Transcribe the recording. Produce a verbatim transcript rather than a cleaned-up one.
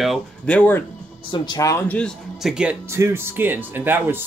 There were some challenges to get two skins, and that was